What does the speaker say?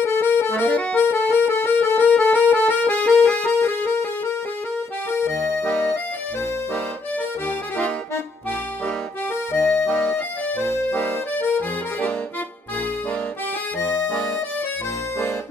(no speech)